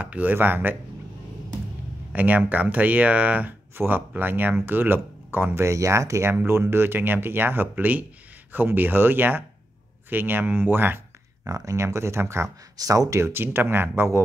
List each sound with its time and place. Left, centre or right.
0.0 s speech: right
2.1 s speech: right
3.7 s speech: right
5.5 s speech: right
6.4 s speech: right
11.4 s speech: right
12.7 s speech: right
13.2 s speech: right